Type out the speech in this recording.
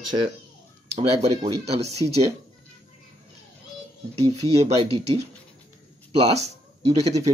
হচ্ছে আমরা একবারে করি, তাহলে CJ dVA by dt plus you রেখে।